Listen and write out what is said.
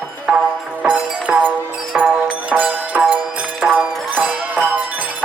(no speech)